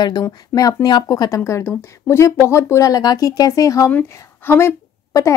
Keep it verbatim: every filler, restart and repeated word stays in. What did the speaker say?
दूं, मैं अपने आप को ख़त्म कर दूं। मुझे बहुत बुरा लगा कि कैसे हम हमें पता है।